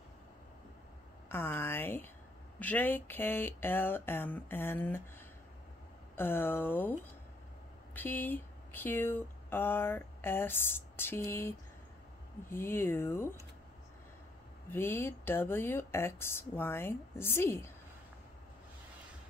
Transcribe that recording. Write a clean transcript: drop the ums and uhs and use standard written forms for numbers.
I, J, K, L, M, N, O, P, Q, R, S, T, U, V, W, X, Y, Z.